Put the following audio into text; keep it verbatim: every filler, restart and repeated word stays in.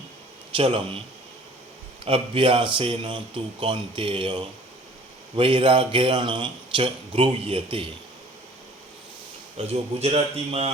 ચલમ અભ્યાસેન તુ કૌંતેય વૈરાગ્યેણ ચ ગૃહ્યતે. જો ગુજરાતીમાં.